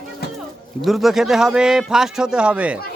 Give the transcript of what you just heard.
দ্রুত খেতে হবে, ফার্স্ট হতে হবে।